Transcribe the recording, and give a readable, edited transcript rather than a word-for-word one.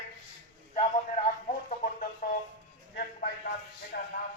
কিয়ামতের আগ মুহূর্ত পর্যন্ত যে সময়কাল সেটার নাম।